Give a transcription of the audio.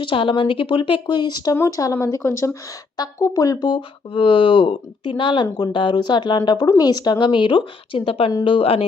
చాలామందికి పులుపు ఎక్కువ ఇష్టము, చాలామంది కొంచెం తక్కువ పులుపు తినాలనుకుంటారు. సో అట్లాంటప్పుడు మీ ఇష్టంగా మీరు చింతపండు అనేది.